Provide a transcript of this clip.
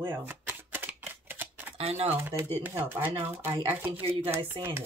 Well. I know that didn't help. I know. I can hear you guys saying it.